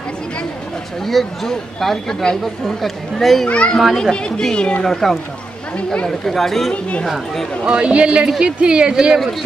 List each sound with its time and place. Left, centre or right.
1.0 s speech: centre
3.4 s a child's voice: left
4.8 s speech: centre
6.7 s a child's voice: left
7.6 s speech: right